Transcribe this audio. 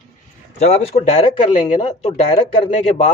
जब आप इसको डायरेक्ट कर लेंगे ना, तो डायरेक्ट करने के बाद।